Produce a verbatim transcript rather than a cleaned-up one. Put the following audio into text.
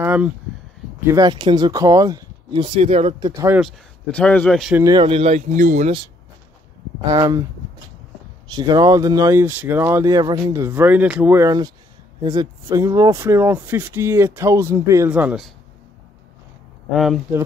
Um, give Atkins a call. You'll see there, look, the tires. The tires are actually nearly like new in it. Um, she got all the knives, she got all the everything. There's very little wear in it. There's a, I think roughly around fifty-eight thousand bales on it. Um, they have a